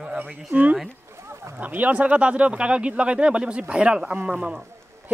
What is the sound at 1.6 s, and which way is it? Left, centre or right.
Speech, right.